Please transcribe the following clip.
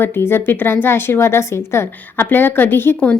जर पितरांचा आशीर्वाद असेल तर आपल्याला कधीही कोणत्या